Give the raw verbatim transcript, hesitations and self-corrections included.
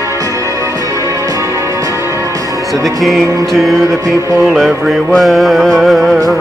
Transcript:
Said the king to the people everywhere.